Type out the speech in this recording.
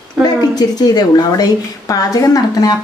ഇവിടെയൊക്കെ ഇച്ചിരി ചെയ്തേ ഉള്ളൂ. അവിടെ ഈ പാചകം നടത്തുന്ന.